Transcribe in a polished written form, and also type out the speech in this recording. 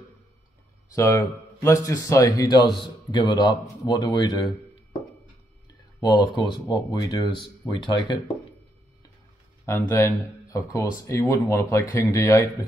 So let's just say he does give it up. What do we do? Well, of course, what we do is we take it. And then, of course, he wouldn't want to play king d8.